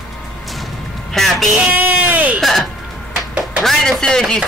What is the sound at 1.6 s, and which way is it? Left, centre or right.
Speech, right.